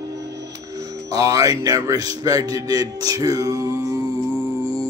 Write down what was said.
I never expected it to.